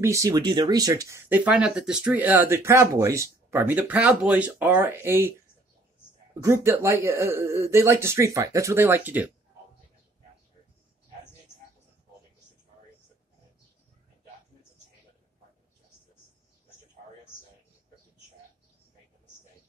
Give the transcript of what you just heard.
NBC would do their research, they find out that the Proud Boys, pardon me, the Proud Boys are a group that they like to street fight. That's what they like to do. As the attack was unfolding, Mr. Tarrio took In documents obtained by the Department of Justice, Mr. Tarrio said in an encrypted chat, "Make no mistake,